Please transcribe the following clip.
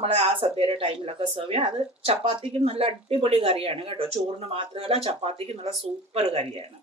നമ്മൾ ആ സദ്യയുടെ ടൈമിലൊക്കെ സെർവ് ചെയ്യാം. അത് ചപ്പാത്തിക്കും നല്ല അടിപൊളി കറിയാണ് കേട്ടോ. ചോറിന് മാത്രമല്ല ചപ്പാത്തിക്കും നല്ല സൂപ്പർ കറിയാണ്.